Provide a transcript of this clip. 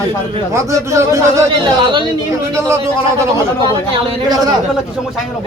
তোমার দুই ঠিক আছে না?